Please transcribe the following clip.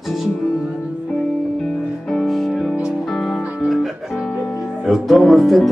De mim. Eu tomo.